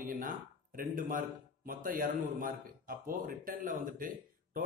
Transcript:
2 mark, மொத்தம் 200 mark. அப்போது ரிட்டனில் வந்துட்டு.